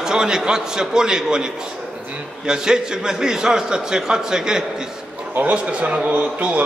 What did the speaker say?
Katsepoligooniks ja 75 aastat see katse kehtis. Aga oskad sa nagu tuua